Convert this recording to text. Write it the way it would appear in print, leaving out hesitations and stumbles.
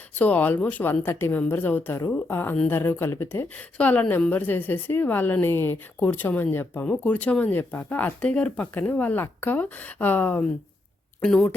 So almost 130 members అవుతారు అందరూ కలిపితే. సో అలా నెంబర్స్ వేసేసి వాళ్ళని కూర్చోమని చెప్పాము. కూర్చోమని చెప్పాక అత్తయ్య గారి పక్కనే వాళ్ళ అక్క 100.